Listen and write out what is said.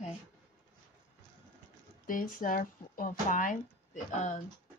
Okay. These are five.